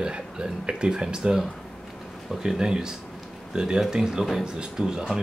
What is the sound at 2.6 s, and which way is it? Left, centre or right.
Speech, centre.